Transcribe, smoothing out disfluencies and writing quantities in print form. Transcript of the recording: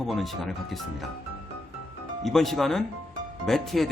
보는 시간을 갖겠습니다. 이번 시간은 매트에